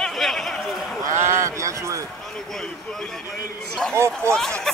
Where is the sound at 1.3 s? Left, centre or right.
Right.